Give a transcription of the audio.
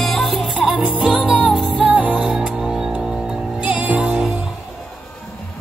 잡을 수가 없어. Yeah.